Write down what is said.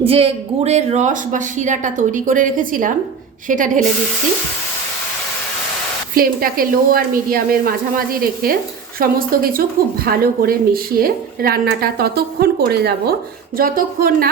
যে গুড়ের রস বা শিরাটা তৈরি করে রেখেছিলাম সেটা ঢেলে দিচ্ছি। ফ্লেমটাকে লো আর মিডিয়ামের মাঝামাঝি রেখে সমস্ত কিছু খুব ভালো করে মিশিয়ে রান্নাটা ততক্ষণ করে যাব যতক্ষণ না।